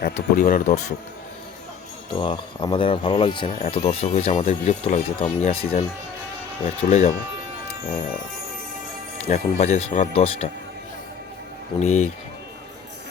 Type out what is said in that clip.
এত পরিমাণের দর্শক। তো আমাদের আর ভালো লাগছে না, এত দর্শক হয়েছে, আমাদের বিরক্ত লাগছে। তো আমি আর সিজন এবার চলে যাব। এখন বাজে রাত 10টা। উনি।